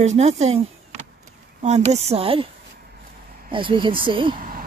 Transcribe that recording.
There's nothing on this side, as we can see.